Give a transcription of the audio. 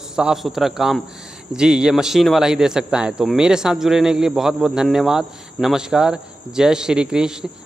साफ़ सुथरा काम जी ये मशीन वाला ही दे सकता है। तो मेरे साथ जुड़ने के लिए बहुत बहुत धन्यवाद। नमस्कार, जय श्री कृष्ण।